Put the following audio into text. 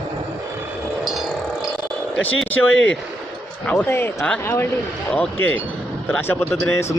कशी शेवई? हा? आवडली. ओके, तर अशा पद्धतीने.